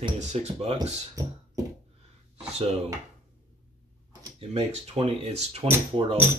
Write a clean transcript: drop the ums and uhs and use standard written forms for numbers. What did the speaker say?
Thing is $6. So it makes 20, it's $24.